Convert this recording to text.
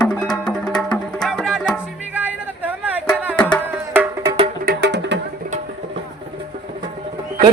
एवढ्या लक्ष्मी गाईनं धर्म केला. तर.